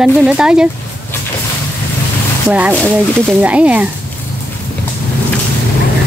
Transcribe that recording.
Lên cái nữa tới chứ. Rồi lại cái chừng ấy nè.